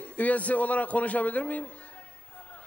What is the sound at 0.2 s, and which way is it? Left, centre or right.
A man's voice, left.